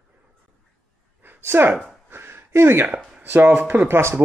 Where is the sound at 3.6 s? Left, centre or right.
Right.